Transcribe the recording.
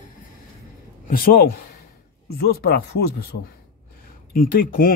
Pessoal, os outros parafusos, pessoal, não tem como.